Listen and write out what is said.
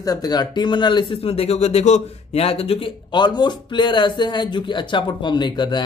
Team analysis में देखोगे, देखो यहाँ के जो कि ऑलमोस्ट प्लेयर ऐसे हैं जो कि अच्छा परफॉर्म नहीं कर रहे हैं।